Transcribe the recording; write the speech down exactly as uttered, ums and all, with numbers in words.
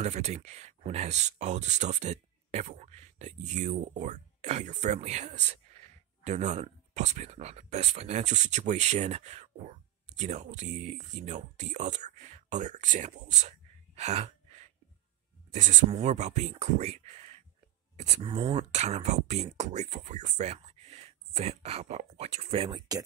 Everything one has all the stuff that everyone, that you or uh, your family has. They're not, possibly they're not in the best financial situation, or, you know, the, you know, the other, other examples. Huh? This is more about being great. It's more kind of about being grateful for your family. Fam- about what your family gets.